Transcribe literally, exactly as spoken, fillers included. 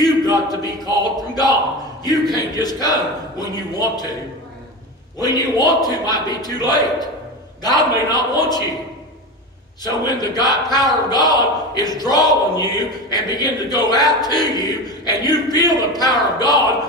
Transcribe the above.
You've got to be called from God. You can't just come when you want to. When you want to might be too late. God may not want you. So when the God, power of God is drawing you and begin to go out to you, and you feel the power of God.